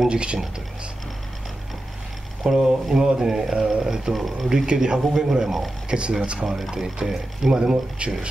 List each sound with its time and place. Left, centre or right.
0.1 s a man's voice: right
2.4 s a man's voice: centre
4.1 s speech: centre
4.6 s a man's voice: right
7.5 s a man's voice: right